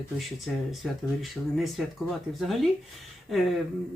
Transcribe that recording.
Того, що це свято вирішили не святкувати взагалі.